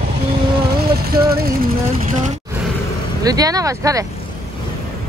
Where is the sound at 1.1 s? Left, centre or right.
Right.